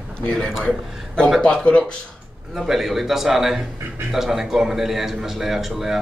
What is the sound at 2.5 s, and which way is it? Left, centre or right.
Speech, centre.